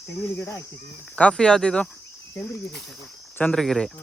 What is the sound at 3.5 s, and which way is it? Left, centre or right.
Speech, centre.